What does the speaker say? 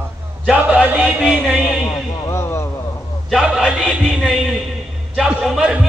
जब अली भी नहीं, जब अली भी नहीं, जब उमर भी।